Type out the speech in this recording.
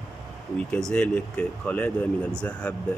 وكذلك قلادة من الذهب.